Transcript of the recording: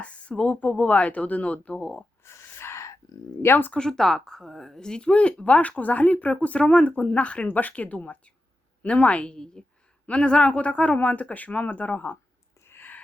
Бо ви побиваєте один одного. Я вам скажу так, з дітьми важко взагалі про якусь романтику нахрен башки думати. Немає її. У мене зранку така романтика, що мама дорога.